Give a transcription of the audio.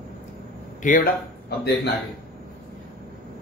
ठीक है बेटा, अब देखना आगे।